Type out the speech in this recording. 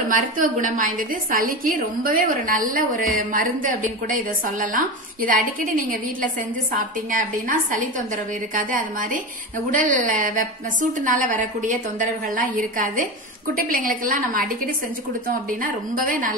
மருத்துவ குணம் வாய்ந்தது. சளிக்கு ரொம்பவே ஒரு நல்ல ஒரு மருந்து அப்படின்னு கூட இதை சொல்லலாம். இதை அடிக்கடி நீங்க வீட்டுல செஞ்சு சாப்பிட்டீங்க அப்படின்னா சளி தொந்தரவு இருக்காது. அது மாதிரி உடல் சூட்டுனால வரக்கூடிய தொந்தரவுகள்லாம் இருக்காது. குட்டி பிள்ளைங்களுக்கெல்லாம் நம்ம அடிக்கடி செஞ்சு கொடுத்தோம் அப்படின்னா ரொம்பவே நல்ல.